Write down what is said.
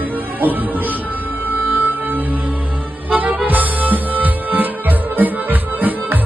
Od duše.